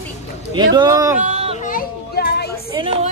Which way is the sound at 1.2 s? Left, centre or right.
Centre.